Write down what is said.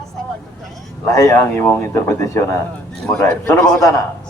Lahi ang imong interpretasyon na imong drive. Sunod pangutana.